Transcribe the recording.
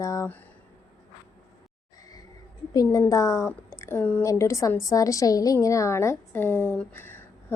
പിന്നെന്താ, എന്റെ ഒരു സംസാര ശൈലി ഇങ്ങനെയാണ്.